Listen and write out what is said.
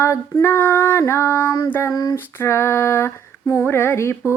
అజ్ఞానాం దంష్ట్ర మురరిపు.